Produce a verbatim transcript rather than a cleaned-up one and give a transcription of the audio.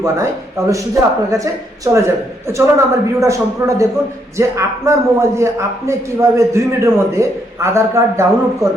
বানাই, তাহলে সোজা আপনার কাছে চলে যাবে। তো চলুন, আমার ভিডিওটা সম্পূর্ণ দেখুন যে আপনার মোবাইল দিয়ে আপনি কিভাবে দুই মিনিটের মধ্যে আধার কার্ড ডাউনলোড করবেন।